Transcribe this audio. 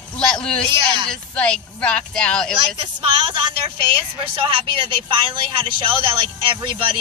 Let loose and just like rocked out. It was the smiles on their face. We're so happy that they finally had a show that like everybody